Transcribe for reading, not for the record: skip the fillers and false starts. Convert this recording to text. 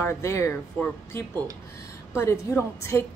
Are there for people. But if you don't take